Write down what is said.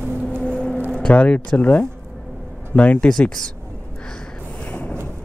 क्या रेट चल रहा है? 96।